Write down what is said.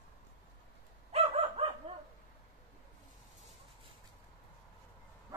(no speech)